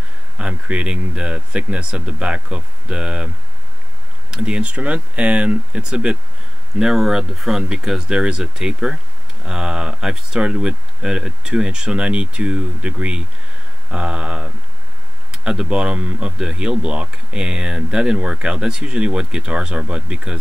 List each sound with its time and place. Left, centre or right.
0.4 s speech: centre
4.3 s speech: centre